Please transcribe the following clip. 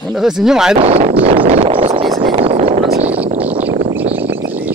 Mana saya senyum aja. Sedih, sedih. Kurang sedih. Sedih.